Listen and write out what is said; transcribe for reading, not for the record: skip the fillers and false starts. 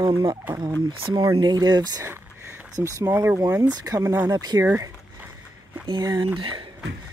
Some more natives, some smaller ones coming on up here. And